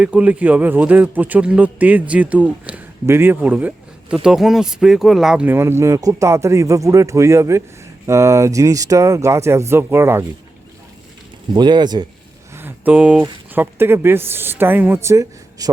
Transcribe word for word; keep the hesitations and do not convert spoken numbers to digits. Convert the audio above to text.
করলে কী হবে, রোদের প্রচণ্ড তেজ যেহেতু বেরিয়ে পড়বে, তো তখনও স্প্রে করে লাভ নেই, মানে খুব তাড়াতাড়ি ইভ্যাপোরেট হয়ে যাবে জিনিসটা গাছ অ্যাবজর্ব করার আগে, বোঝা গেছে? তো সবথেকে বেস্ট টাইম হচ্ছে।